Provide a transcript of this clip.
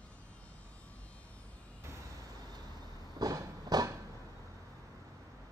(no speech)